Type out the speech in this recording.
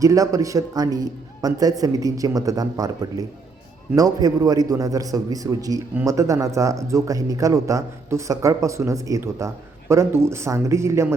जिल्हा परिषद आणि पंचायत समितींचे मतदान पार पडले. 9 फेब्रुवारी 2026 रोजी मतदानाचा जो काही निकाल होता तो सकाळपासूनच येत होता, परंतु सांगली जिल्ह्यामध्ये.